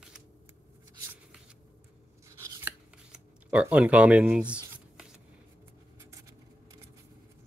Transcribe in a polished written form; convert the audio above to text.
Our uncommons.